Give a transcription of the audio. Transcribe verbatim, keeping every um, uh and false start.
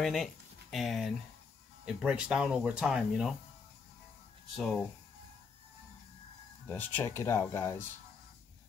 In it, and it breaks down over time, you know. So let's check it out, guys.